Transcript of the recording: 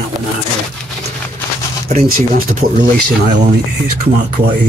That one out here. I didn't see he wants to put releasing oil on it. It's come out quite